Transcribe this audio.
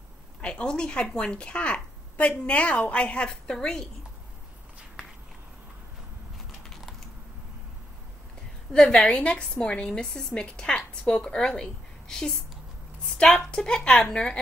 I only had one cat, but now I have three. The very next morning, Mrs. McTats woke early. She stopped to pet Abner.